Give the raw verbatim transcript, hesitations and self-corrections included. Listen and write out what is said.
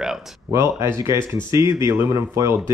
Out. Well, as you guys can see, the aluminum foil did